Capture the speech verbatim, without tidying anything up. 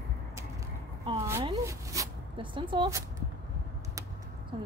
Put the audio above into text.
On the stencil. So I'm